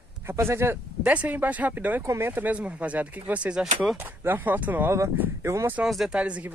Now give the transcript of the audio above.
Rapaziada, desce aí embaixo rapidão e comenta mesmo, rapaziada, o que que vocês achou da moto nova. Eu vou mostrar uns detalhes aqui.